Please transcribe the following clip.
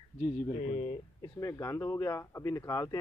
जी जी बिल्कुल। इसमें गंद हो गया, अभी निकालते हैं।